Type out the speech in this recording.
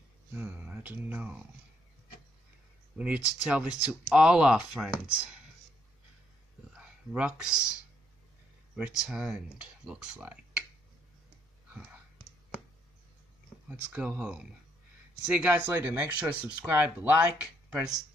I don't know. We need to tell this to all our friends. Rux returned, looks like. Huh. Let's go home. See you guys later. Make sure to subscribe, like, press.